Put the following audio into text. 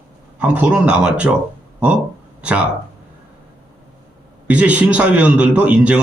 한 보름 남았죠. 자, 이제 심사위원들도 인정.